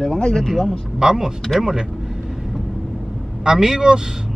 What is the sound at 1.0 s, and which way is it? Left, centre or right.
Speech, centre.